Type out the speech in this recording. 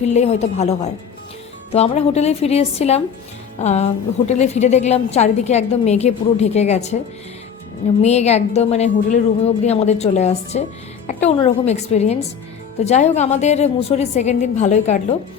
ফিরলেই হয়তো ভালো হয়। তো আমরা হোটেলে ফিরে এসেছিলাম। হোটেলে ফিরে দেখলাম চারিদিকে একদম মেঘে পুরো ঢেকে গেছে, মেঘ একদম মানে হোটেলের রুমে অবধি আমাদের চলে আসছে। একটা অন্যরকম এক্সপিরিয়েন্স। তো যাই হোক, আমাদের মুসৌরির সেকেন্ড দিন ভালোই কাটলো।